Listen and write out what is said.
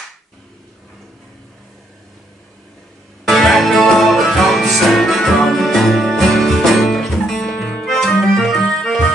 Back to Robert Thompson.